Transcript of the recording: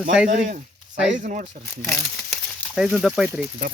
Size ರೀ? Size ನೋಡಿ sir. Size ದಪ್ಪ ಐತ್ರಿ.